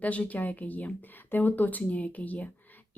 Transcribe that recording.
Те життя, яке є, те оточення, яке є.